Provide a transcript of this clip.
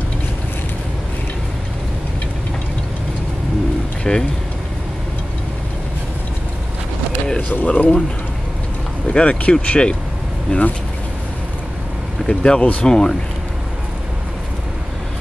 Okay. There's a little one. They got a cute shape, you know, like a devil's horn.